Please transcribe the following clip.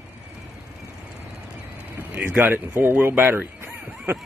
He's got it in four-wheel battery.